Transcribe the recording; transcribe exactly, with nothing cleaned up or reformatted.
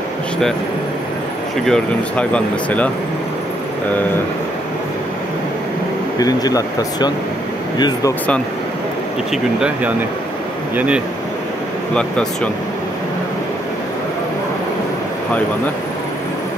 İşte şu gördüğünüz hayvan mesela e, birinci laktasyon yüz doksan iki günde, yani yeni laktasyon hayvanı.